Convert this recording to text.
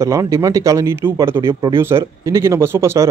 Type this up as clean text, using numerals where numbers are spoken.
Demonte colony 2 படத்துடைய producer. இன்னைக்கு நம்ம சூப்பர் ஸ்டார்.